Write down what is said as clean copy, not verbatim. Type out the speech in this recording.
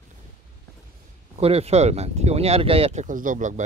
Akkor ő fölment. Jó, nyergeljetek, az doblak be.